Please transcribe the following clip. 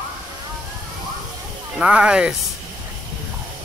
Nice.